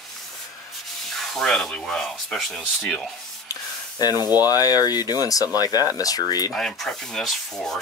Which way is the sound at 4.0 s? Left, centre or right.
Left.